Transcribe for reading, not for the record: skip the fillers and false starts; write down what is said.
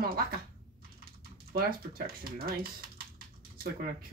Malaka. Blast protection, nice. It's like when I